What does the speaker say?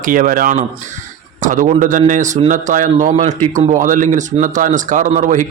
ാണ്. അതുകൊണ്ട് തന്നെ സുന്നത്തായ നോമ്പനുഷ്ഠിക്കുമ്പോൾ അതല്ലെങ്കിൽ സുന്നത്തായ നിസ്കാരം നിർവഹിക്കുമ്പോൾ.